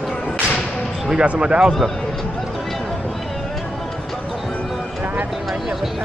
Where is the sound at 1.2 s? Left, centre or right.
Right.